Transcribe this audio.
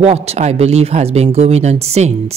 What I believe has been going on since.